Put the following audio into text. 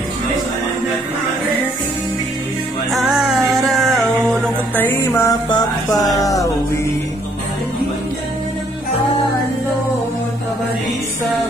Araw, lungkot ay mapapawi. Alon, pabalik sa